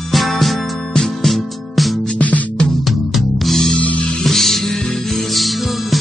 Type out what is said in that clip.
이슬비.